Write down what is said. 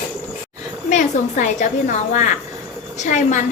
แม่สงสัยเจ้าพี่น้องว่า ใช่มัน